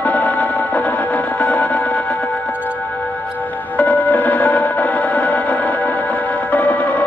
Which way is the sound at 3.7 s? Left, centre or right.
Centre.